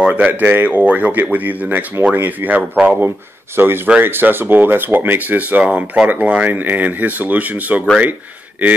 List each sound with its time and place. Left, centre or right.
0.0 s speech: right
5.6 s speech: centre